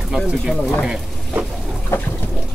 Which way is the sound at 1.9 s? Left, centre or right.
Left.